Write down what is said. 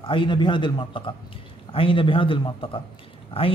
عينة بهذه المنطقة، عينة بهذه المنطقة، عينة.